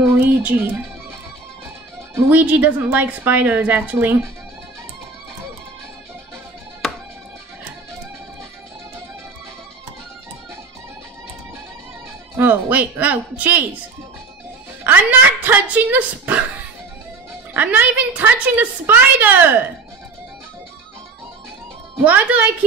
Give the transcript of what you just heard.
Luigi. Luigi doesn't like spiders, actually. Oh, wait. Oh, jeez. I'm not touching the spider. I'm not even touching the spider! Why do I keep